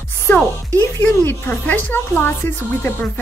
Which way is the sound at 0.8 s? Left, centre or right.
Left.